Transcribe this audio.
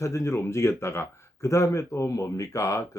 전지로 움직였다가 그 다음에 또 뭡니까?